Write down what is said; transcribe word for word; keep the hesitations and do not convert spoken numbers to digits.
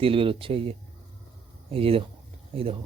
তেল বেরোচ্ছে। এই যে, এই যে দেখো, এই দেখো।